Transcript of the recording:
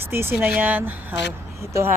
STC na yan. Oh, ito ha.